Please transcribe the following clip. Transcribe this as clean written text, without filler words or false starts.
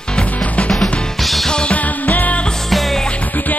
Call man never stay. He